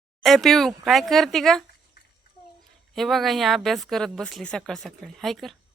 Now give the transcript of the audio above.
ए पिऊ, काय करते का? हे बघा, ही अभ्यास करत बसली सकाळ सकाळी. हाय कर.